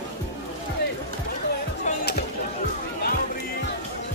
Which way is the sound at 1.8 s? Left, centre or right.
Centre.